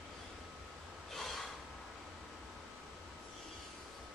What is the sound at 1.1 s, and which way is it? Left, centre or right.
Snort, centre.